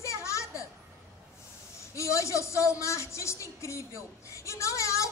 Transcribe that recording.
Errada. E hoje eu sou uma artista incrível. E não é algo